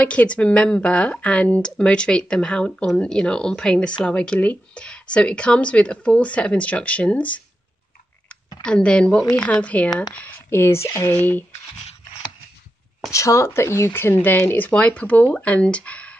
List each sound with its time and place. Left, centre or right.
0.0 s speech: centre
8.6 s speech: centre
10.1 s speech: left
11.1 s speech: left
13.1 s speech: left; by 16.2 s centre